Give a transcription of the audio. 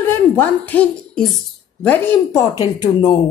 Children, one thing is very important to know.